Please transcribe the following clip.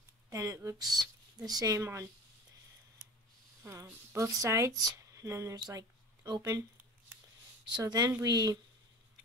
Then it looks the same on both sides, and then there's like open. So then we